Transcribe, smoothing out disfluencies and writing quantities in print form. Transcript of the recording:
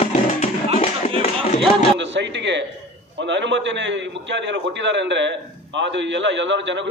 ಒಂದು ಸೈಟಿಗೆ ಒಂದು ಅನುಮತಿಯನ್ನು ಮುಖ್ಯಾಧಿಕಾರಿ ಕೊಟ್ಟಿದ್ದಾರೆ ಅಂದ್ರೆ ಅದು ಎಲ್ಲರ ಜನಗಳು.